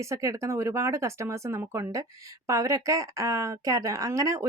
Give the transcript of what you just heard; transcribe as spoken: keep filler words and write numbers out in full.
ഒക്കെ എടുക്കുന്ന ഒരുപാട് കസ്റ്റമേഴ്സ് നമുക്കുണ്ട്. അപ്പോൾ അവരൊക്കെ അങ്ങനെ.